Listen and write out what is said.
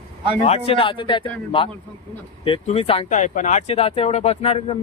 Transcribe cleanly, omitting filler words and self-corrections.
आम्ही 810चं तुम्हाला सांगतो ना. ते तुम्ही सांगताय, पण 810चं एवढं बसणार.